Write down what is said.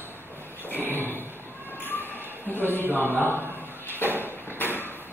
Într-o zi, doamna